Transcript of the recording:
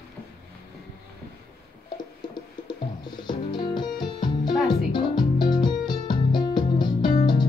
Básico.